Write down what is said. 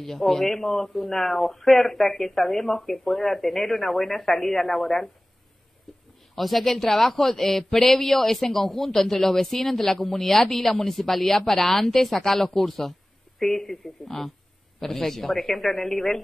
O vemos una oferta que sabemos que pueda tener una buena salida laboral. O sea que el trabajo previo es en conjunto entre los vecinos, entre la comunidad y la municipalidad para antes sacar los cursos. Sí. Ah, perfecto. Por ejemplo, en el nivel